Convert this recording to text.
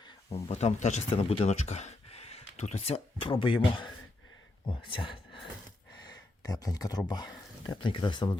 О, бо там та частина будиночка. Тут оця пробуємо. О, ця тепленька труба. Тепленька, там.